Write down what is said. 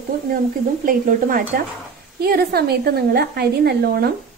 ഇനി നമുക്കിതും പ്ലേറ്റിലോട്ട് മാറ്റാം. ഈ ഒരു സമയത്ത് നിങ്ങൾ അരി നല്ലോണം